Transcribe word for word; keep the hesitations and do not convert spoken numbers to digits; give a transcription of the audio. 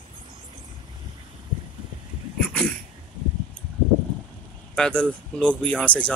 पैदल लोग भी यहाँ से जा।